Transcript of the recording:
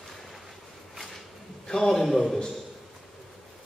Carding rollers.